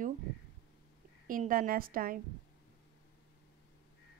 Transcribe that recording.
You in the next time.